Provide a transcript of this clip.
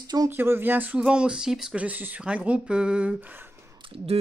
Question qui revient souvent aussi, parce que je suis sur un groupe de